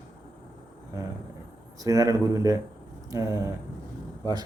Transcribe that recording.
ശ്രീനാരായണ ഗുരുവിന്റെ ഭാഷ.